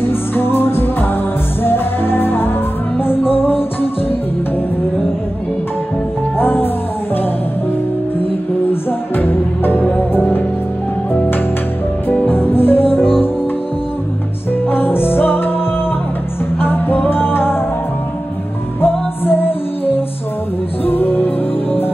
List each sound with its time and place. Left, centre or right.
0.0 s music: left
6.3 s music: left
9.1 s music: left
12.1 s music: left
14.7 s music: left
16.5 s music: left
18.8 s music: left